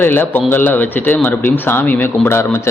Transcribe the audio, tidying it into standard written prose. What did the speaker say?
பொங்கல்லாம் வச்சுட்டு மறுபடியும் சாமியுமே கும்பிட ஆரம்பிச்சாச்சு.